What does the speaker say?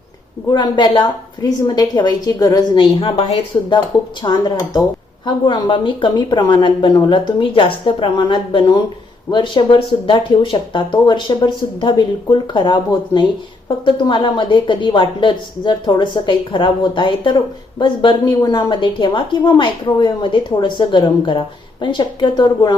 गुळांब्याला फ्रीजमध्ये ठेवायची गरज नाही, हा बाहेर सुद्धा खूप छान राहतो. हा गुळांबा मी कमी प्रमाणात बनवला, तुम्ही जास्त प्रमाणात बनवून वर्षभर सुद्धा ठेवू शकता. तो वर्षभर सुद्धा बिलकुल खराब होत नाही. फक्त तुम्हाला मध्ये कधी वाटलंच जर थोडंसं काही खराब होत आहे तर बस बरणी उन्हामध्ये ठेवा किंवा मायक्रोवेव्हमध्ये थोडंसं गरम करा, पण शक्यतोवर गुळांबा.